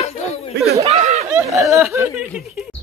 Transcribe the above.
Ahí está.